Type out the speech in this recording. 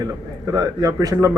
तर या पेशंटला.